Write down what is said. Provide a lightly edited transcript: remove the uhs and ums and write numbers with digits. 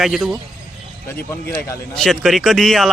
काय तू? कधी पण गिरायक आले ना. शेतकरी कधीही आला.